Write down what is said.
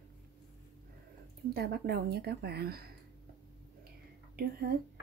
Chúng ta bắt đầu nha các bạn. Trước hết.